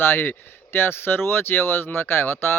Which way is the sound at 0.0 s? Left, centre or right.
Left.